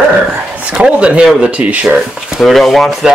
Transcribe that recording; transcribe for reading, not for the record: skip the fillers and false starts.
It's cold in here with a t-shirt. Pluto wants that.